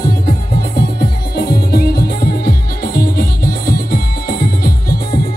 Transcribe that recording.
(no speech)